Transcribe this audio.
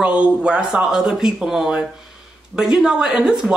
Road where I saw other people on. But you know what? In this